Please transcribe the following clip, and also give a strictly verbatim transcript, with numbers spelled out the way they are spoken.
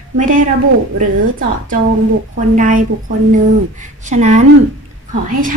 ไม่ได้ระบุหรือเจาะจงบุคคลใดบุคคลหนึ่ง ฉะนั้นขอให้